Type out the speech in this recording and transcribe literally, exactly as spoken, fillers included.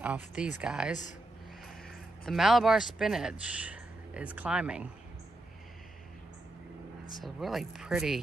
Off these guys. The Malabar spinach is climbing. It's a really pretty.